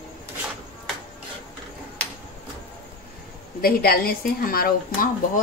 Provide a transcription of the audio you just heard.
दही डालने से हमारा उपमा बहुत।